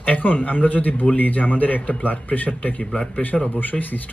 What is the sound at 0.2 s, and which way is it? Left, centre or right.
A man's voice, left.